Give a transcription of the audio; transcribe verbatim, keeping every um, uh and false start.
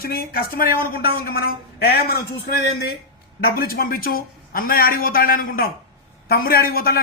Customer ఏమనుకుంటాం ఇంకా మనం? ఏ మనం చూసుకునేది ఏంది, డబ్బులు ఇచ్చి పంపించు, అన్నయ్య ఆడికి పోతాడే అనుకుంటాం, తమ్ముడు ఆడికి పోతాడే.